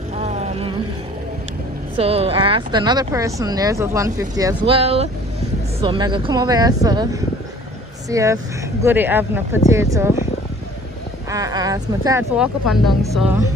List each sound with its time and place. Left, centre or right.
0.2 s vehicle: right
2.0 s speech: right
11.2 s speech: centre
13.1 s music: centre